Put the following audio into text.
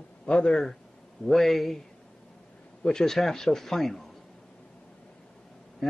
other way which is half so final.